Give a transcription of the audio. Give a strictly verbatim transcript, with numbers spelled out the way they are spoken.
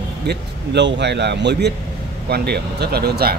Biết lâu hay là mới biết, quan điểm rất là đơn giản.